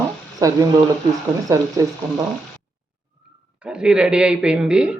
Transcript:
Serving బౌల్లోకి తీసుకొని serve చేసుకుందాం. కర్రీ రెడీ అయిపోయింది.